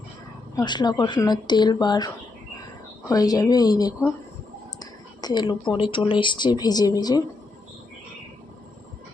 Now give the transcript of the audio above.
মশলা কষানোর তেল বার হয়ে যাবে। এই দেখো, তেল উপরে চলে এসছে ভেজে ভেজে।